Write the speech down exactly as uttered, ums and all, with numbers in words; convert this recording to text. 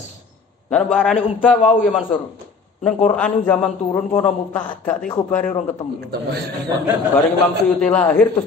Lah mbok arani umdah wau ya Mansur. Nang Quran itu zaman turun kono mubtada, tapi khobare ora ketemu. Bareng Imam Suyuti lahir terus.